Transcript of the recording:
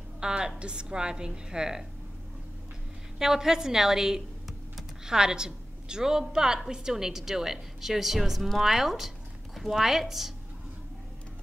Are describing her. Now, her personality, harder to draw, but we still need to do it. She was mild, quiet.